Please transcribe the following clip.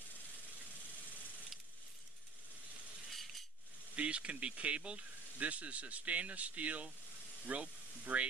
These can be cabled. This is a stainless steel rope braid.